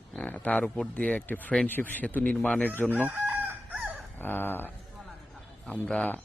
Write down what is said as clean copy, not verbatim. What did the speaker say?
তার উপর দিয়ে একটি ফ্রেন্ডশিপ সেতু নির্মাণের জন্য আমরা।